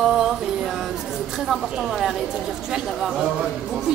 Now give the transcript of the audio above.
Et parce que c'est très important dans la réalité virtuelle d'avoir beaucoup.